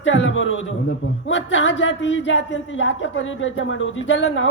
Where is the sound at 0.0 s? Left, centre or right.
Left.